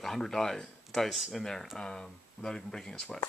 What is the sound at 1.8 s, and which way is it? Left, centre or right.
Speech, centre.